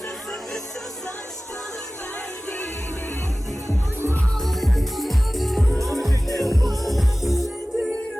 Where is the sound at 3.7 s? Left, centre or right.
Right.